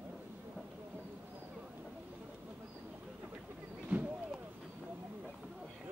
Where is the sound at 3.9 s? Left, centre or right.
Centre.